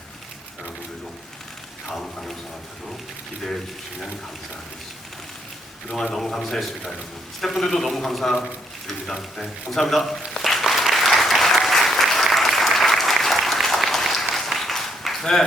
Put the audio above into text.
여러분들도 다음 강용석한테도 기대해 주시면 감사하겠습니다. 그동안 너무 감사했습니다, 여러분. 스태프분들도 너무 감사드립니다. 네, 감사합니다. 네.